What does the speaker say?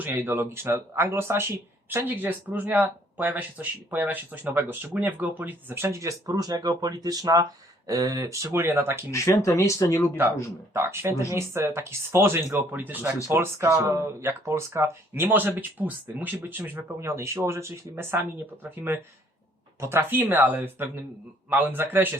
Ideologiczna. Anglosasi, wszędzie, gdzie jest próżnia, pojawia się coś nowego, szczególnie w geopolityce. Wszędzie, gdzie jest próżnia geopolityczna, szczególnie na takim... Święte miejsce nie lubi próżni. Tak, święte miejsce, taki sworzeń geopolityczny jak Polska, nie może być pusty, musi być czymś wypełniony. I siłą rzeczy, jeśli my sami nie potrafimy, potrafimy, ale w pewnym małym zakresie.